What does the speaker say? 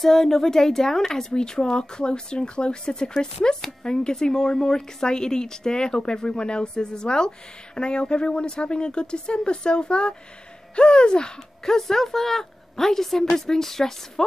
Another day down as we draw closer and closer to Christmas. I'm getting more and more excited each day. I hope everyone else is as well. And I hope everyone is having a good December so far. Because so far, my December's been stressful.